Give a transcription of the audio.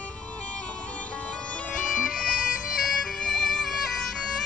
(no speech)